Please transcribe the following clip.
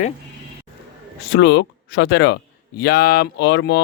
শ্লোক 17। ইয়াম অর্ম।